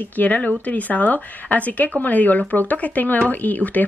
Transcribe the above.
Siquiera lo he utilizado. Así que, como les digo, los productos que estén nuevos y ustedes